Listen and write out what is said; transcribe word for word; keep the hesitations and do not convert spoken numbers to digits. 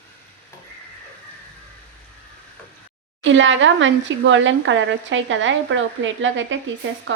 ఇలాగా మంచి golden colour వచ్చాయి కదా, ఇప్పుడు ఒక ప్లేట్లోకి అయితే తీసేసుకోవాలి.